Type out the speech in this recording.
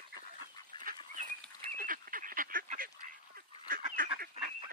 (no speech)